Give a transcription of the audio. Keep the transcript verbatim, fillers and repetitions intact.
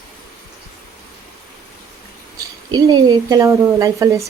ಇಲ್ಲಿ ಕೆಲವರು ಲೈಫಲ್ಲಿ.